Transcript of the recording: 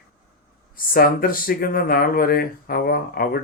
സന്ദർശിക്കുന്ന നാൾ വരെ അവ അവിടെ.